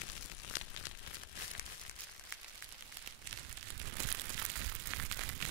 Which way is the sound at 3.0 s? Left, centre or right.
Right.